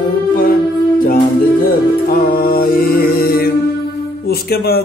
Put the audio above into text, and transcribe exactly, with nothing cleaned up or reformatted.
पर चांद जब आए। उसके बाद।